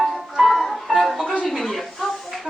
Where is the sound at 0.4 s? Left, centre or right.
Centre.